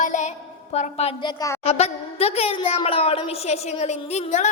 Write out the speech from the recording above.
പോലെ പുറപ്പാടിന്റെ. അപ്പൊ ഇതൊക്കെയായിരുന്നു നമ്മളെ ഓണം വിശേഷങ്ങൾ. ഇനി നിങ്ങൾ.